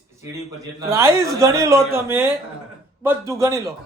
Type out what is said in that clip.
સીડી ઉપર જેટલા પ્રાઇસ ગણી લો તમે, બધું ગણી લો.